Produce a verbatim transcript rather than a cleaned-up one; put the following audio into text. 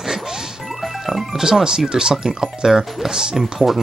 I just wanna see if there's something up there that's important.